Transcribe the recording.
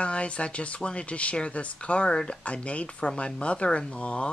Guys, I just wanted to share this card I made for my mother-in-law.